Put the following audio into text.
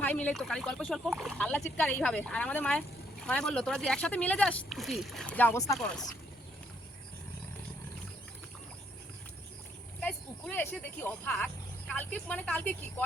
ভাই মিলে তো খালি গল্প সল্প আল্লাহ চিৎকার এইভাবে। আর আমাদের মায়ে মায়ে বললো তোরা যদি একসাথে মিলে যাস কি যা অবস্থা করস। গাইস, পুকুরে এসে দেখি অবাক, কালকে মানে কালকে কি।